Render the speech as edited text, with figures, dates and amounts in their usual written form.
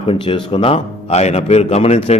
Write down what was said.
చేసుకుందాం. ఆయన పేరు గమనించండి.